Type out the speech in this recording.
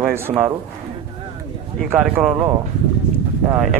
నిర్వహిస్తున్నారు. ఈ కార్యక్రమంలో.